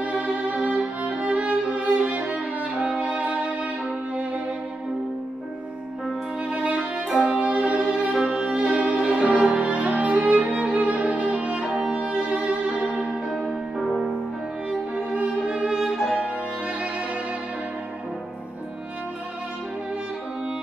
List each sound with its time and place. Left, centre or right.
0.0 s violin: right
6.5 s music: right
7.2 s violin: right
14.7 s music: right
15.8 s violin: centre